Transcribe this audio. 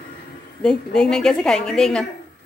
देखना कैसे खाएंगे, देखना।